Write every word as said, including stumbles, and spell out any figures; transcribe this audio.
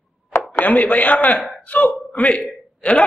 Pergi ambil baiat kan. So, ambil. Jalan.